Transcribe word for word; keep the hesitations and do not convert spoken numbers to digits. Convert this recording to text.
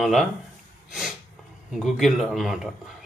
అలా గుగ్గిళ్ళు అన్నమాట.